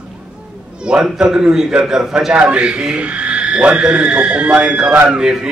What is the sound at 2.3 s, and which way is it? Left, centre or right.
A man's voice, right.